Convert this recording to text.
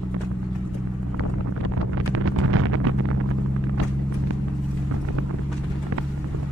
(no speech)